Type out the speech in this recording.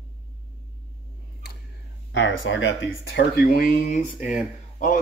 All right, so I got these turkey wings, and all